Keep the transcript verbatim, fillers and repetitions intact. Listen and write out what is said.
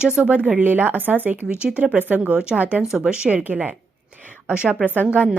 तिच्यासोबत घडलेला असाच एक विचित्र प्रसंग चाहत्यांसोबत शेअर केलाय. अशा प्रसंगांना.